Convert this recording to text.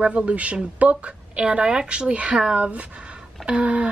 Revolution book, and I actually have,